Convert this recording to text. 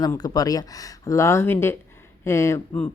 നമുക്ക് പറയാം. അള്ളാഹുവിന്റെ.